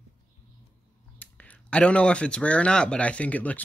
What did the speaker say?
I don't know if it's rare or not, but I think it looks